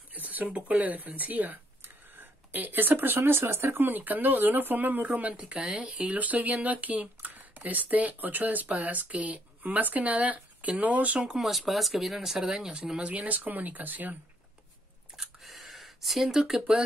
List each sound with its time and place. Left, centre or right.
0.1 s a sound: right
0.8 s speech: right
5.3 s speech: right
6.1 s speech: right
11.4 s speech: centre; by 13.1 s right
13.1 s speech: right
15.1 s a sound: centre
16.3 s speech: centre